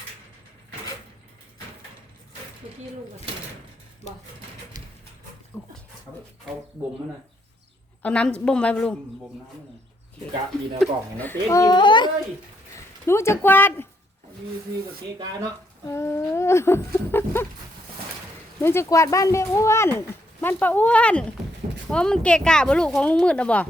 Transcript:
เมื่อกี้ลุงก็ใส่ บอก เอาบ่มมาหน่อย เอาน้ำบ่มไว้บ่ลุง บ่มน้ำมาหน่อยกะดีนะกล่องเนาะเต๊ โอ้ย หนูจะกวาด มีซื้อกับเกกาเนาะ เออ หนูจะกวาดบ้านแม่อ้วน บ้านป้าอ้วนอ๋อมันเกะกะบ่ลูกของลุงมืดนะบ่